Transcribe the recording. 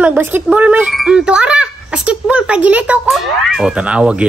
Magbasketball may. Tuara, basketball pagilito ko. O tanawa.